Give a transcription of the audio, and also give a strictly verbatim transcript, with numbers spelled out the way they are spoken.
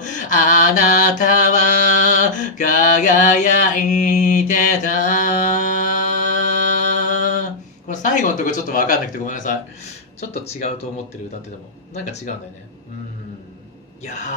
あなたは輝いてた。この最後のとこちょっとわかんなくてごめんなさい。ちょっと違うと思ってる、歌ってても。なんか違うんだよね。うん。いや。